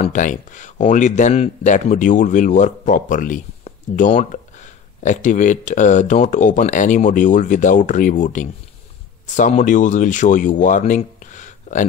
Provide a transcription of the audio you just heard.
Time. Only then that module will work properly. Don't open any module without rebooting. Some modules will show you warning and